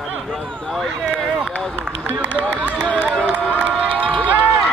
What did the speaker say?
Field goal is good.